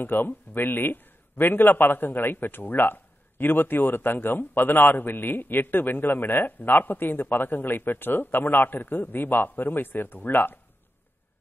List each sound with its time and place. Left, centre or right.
0.0 s a man's voice: left